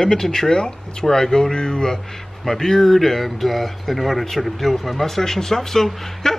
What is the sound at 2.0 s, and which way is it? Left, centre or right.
Speech, centre.